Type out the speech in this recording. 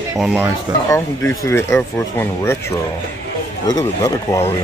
Online stuff. How often do you see the Air Force One retro? Look at the better quality.